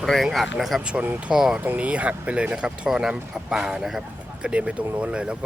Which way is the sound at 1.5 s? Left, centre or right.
Right.